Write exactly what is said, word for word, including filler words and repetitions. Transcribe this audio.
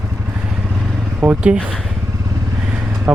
Okay.